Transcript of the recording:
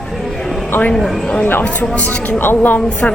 Aynen öyle. Ay çok çirkin. Allah'ım sen.